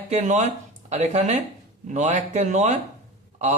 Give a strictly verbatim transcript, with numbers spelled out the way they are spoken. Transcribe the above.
একে নয়, আর এখানে নয় একে নয়।